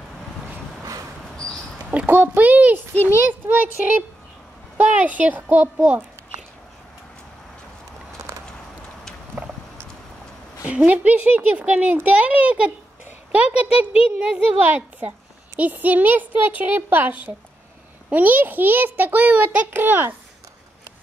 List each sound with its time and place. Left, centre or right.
2.0 s a child's voice: right
9.4 s rowboat: centre
10.9 s a child's voice: right
14.6 s a child's voice: right